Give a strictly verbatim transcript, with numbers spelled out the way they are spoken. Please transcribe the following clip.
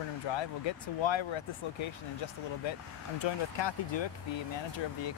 Burnham Drive. We'll get to why we're at this location in just a little bit. I'm joined with Kathy Dueck, the manager of the